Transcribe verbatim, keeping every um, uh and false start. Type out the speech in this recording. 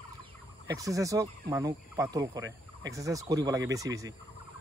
এক্সাৰচাইজক মানুহ পাতল কৰে, এক্সাৰচাইজ কৰিব লাগে বেছি বেছি।